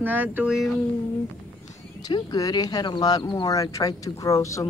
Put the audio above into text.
Not doing too good. It had a lot more. I tried to grow some.